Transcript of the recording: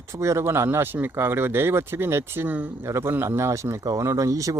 유튜브 여러분 안녕하십니까? 그리고 네이버 TV 네티즌 여러분 안녕하십니까? 오늘은 25.